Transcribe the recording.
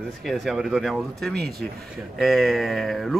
Siamo, ritorniamo tutti amici. Lui.